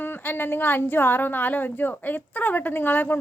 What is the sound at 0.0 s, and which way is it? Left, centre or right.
A woman's voice, left.